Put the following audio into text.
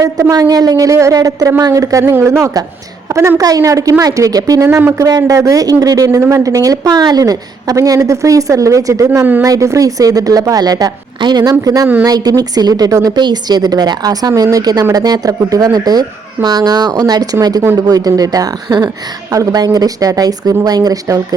പഴുത്ത മാങ്ങ അല്ലെങ്കിൽ ഒരിടത്തരം മാങ്ങ എടുക്കാൻ നിങ്ങൾ നോക്കാം. അപ്പോൾ നമുക്ക് അതിനവിടേക്ക് മാറ്റി വെക്കാം. പിന്നെ നമുക്ക് വേണ്ടത് ഇൻഗ്രീഡിയന്റ് എന്ന് പറഞ്ഞിട്ടുണ്ടെങ്കിൽ പാലാണ്. അപ്പം ഞാനിത് ഫ്രീസറിൽ വെച്ചിട്ട് നന്നായിട്ട് ഫ്രീസ് ചെയ്തിട്ടുള്ള പാലാട്ടാ. അതിനെ നമുക്ക് നന്നായിട്ട് മിക്സിയിലിട്ടിട്ട് ഒന്ന് പേസ്റ്റ് ചെയ്തിട്ട് വരാം. ആ സമയം നോക്കിയാൽ നമ്മുടെ നേത്രക്കുട്ടി വന്നിട്ട് മാങ്ങ ഒന്ന് അടിച്ചു മാറ്റി കൊണ്ടുപോയിട്ടുണ്ട് കേട്ടാ. അവൾക്ക് ഭയങ്കര ഇഷ്ടമാട്ടോ, ഐസ്ക്രീം ഭയങ്കര ഇഷ്ടം അവൾക്ക്.